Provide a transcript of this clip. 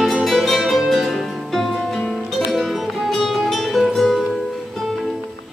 (no speech)